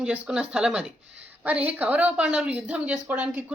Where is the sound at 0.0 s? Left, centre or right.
Centre.